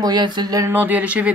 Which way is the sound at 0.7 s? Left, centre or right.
Right.